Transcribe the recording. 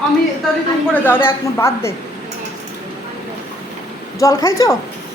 আমি তাহলে তুমি উপরে যাও রে, এক মুঠ ভাত দে। জল খাইছো?